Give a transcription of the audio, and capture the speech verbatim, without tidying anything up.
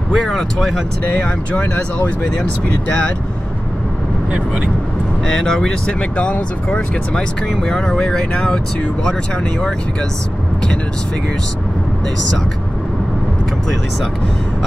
We're on a toy hunt today. I'm joined, as always, by the Undisputed Dad. Hey, everybody. And uh, we just hit McDonald's, of course, get some ice cream. We are on our way right now to Watertown, New York, because Canada just figures they suck. Completely suck.